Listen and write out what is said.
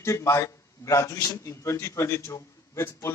My graduation in 2022 with full